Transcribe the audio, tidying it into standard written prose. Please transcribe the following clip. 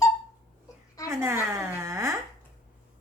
하나.